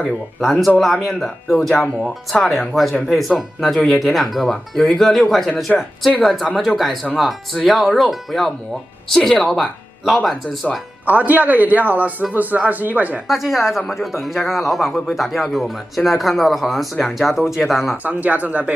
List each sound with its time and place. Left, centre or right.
0.4 s speech: centre
11.1 s a man's voice: right
13.3 s speech: centre
18.0 s a man's voice: right